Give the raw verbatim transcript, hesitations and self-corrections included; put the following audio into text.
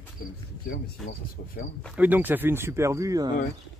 La moustiquaire, mais sinon ça se referme. Oui, donc ça fait une super vue. Hein. Ouais.